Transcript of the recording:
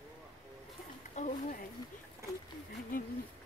អូយ។